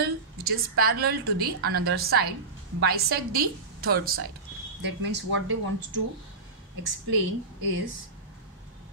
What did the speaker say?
Which is parallel to the another side bisect the third side. That means what they want to explain is,